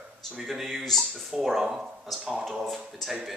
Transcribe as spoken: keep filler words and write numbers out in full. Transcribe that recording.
So we're going to use the forearm as part of the taping.